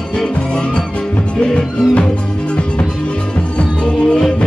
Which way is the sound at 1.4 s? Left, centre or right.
Left.